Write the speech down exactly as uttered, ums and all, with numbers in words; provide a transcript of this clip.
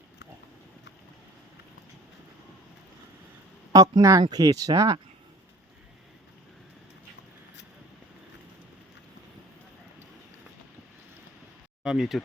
ออกนางเพชร ก็มีจุด